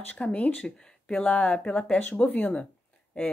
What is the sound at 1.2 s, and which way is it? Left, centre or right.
Speech, left.